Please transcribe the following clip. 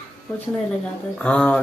कुछ नहीं लगाते। हाँ।